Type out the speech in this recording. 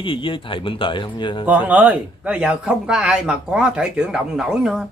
Gì với thầy Minh Tuệ không? Con ơi, bây giờ không có ai mà có thể chuyển động nổi nữa.